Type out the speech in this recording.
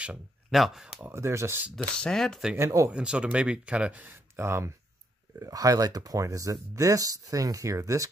Now, there's the sad thing, and so to maybe kind of highlight the point is that this thing here, this